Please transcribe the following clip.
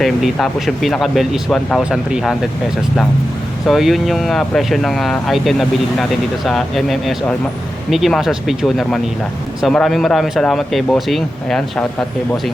Assembly. Tapos yung pinaka bell is 1,300 pesos lang. So yun yung presyo ng item na binili natin dito sa MMS or Mickey Mouse Speed Tuner Manila. So maraming maraming salamat kay Bossing. Ayan, shout out kay Bossing.